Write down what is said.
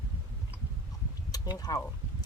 กินข้าว